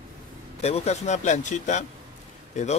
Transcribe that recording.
Te buscas una planchita de 2